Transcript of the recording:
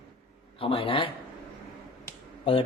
เอาใหม่นะ เปิด